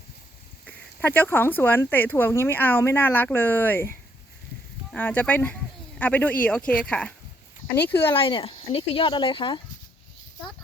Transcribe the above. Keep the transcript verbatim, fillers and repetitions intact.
ถ้าเจ้าของสวนเตะถั่วอย่างนี้ไม่เอาไม่น่ารักเลย อ่าจะไป อ่าไปดูอีกโอเคค่ะ อันนี้คืออะไรเนี่ย อันนี้คือยอดอะไรคะ ยอด